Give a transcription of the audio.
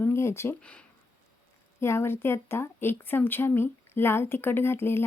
घ्यायची. यावरती आता 1 चमचा मी लाल तिखट घातलेला.